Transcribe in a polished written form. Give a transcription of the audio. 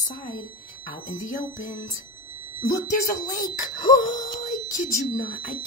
Out in the open. Look, there's a lake. Oh, I kid you not. I